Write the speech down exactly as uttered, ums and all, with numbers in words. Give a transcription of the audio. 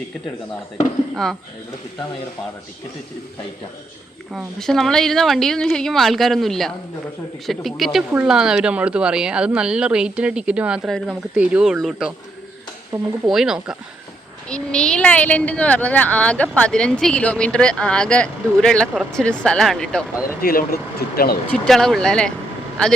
Ticket എടുക്കാം നാളത്തേക്ക്. ആ. ഇവിടെ കിട്ടാൻ ഭയങ്കര പാടാ, ടിക്കറ്റ് ഇച്ചിരി ടൈറ്റാ. ആ, പക്ഷെ നമ്മളിരുന്ന വണ്ടിയിലൊന്നും ശരിക്കും ആൾക്കാരൊന്നും ഇല്ല. പക്ഷെ ടിക്കറ്റ് ഫുള്ളാന്ന് അവർ നമ്മളടുത്ത് പറയുക. അത് നല്ല റേറ്റിന് ടിക്കറ്റ് മാത്രമേ അവർ നമുക്ക് തരുവുള്ളൂ കേട്ടോ. അപ്പോൾ നമുക്ക് പോയി നോക്കാം. ഈ നീൽ ഐലൻഡ് എന്ന് പറഞ്ഞത് ആകെ പതിനഞ്ച് കിലോമീറ്റർ ആകെ ദൂരമുള്ള കുറച്ചൊരു സ്ഥലമാണ് കേട്ടോ. പതിനഞ്ച് കിലോമീറ്റർ ചുറ്റളവ്. ചുറ്റളവുള്ള അല്ലേ? അത്.